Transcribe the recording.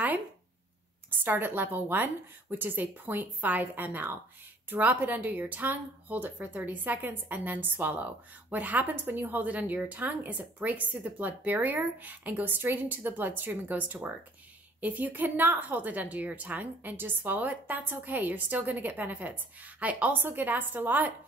Start at level 1, which is a 0.5 ml. Drop it under your tongue, hold it for 30 seconds, and then swallow. What happens when you hold it under your tongue is it breaks through the blood barrier and goes straight into the bloodstream and goes to work. If you cannot hold it under your tongue and just swallow it, that's okay. You're still going to get benefits. I also get asked a lot,